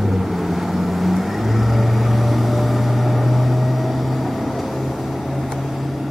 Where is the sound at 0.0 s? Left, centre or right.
Centre.